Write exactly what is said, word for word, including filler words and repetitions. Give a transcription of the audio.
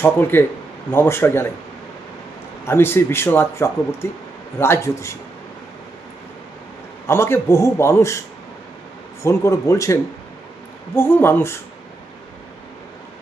সকলকে নমস্কার জানাই। আমি শ্রী বিশ্বনাথ চক্রবর্তী, রাজ জ্যোতিষী। আমাকে বহু মানুষ ফোন করে বলছেন, বহু মানুষ।